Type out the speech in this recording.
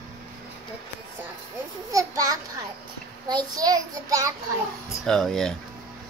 Put this up. This is the bad part. Right here is the bad part. Oh, yeah.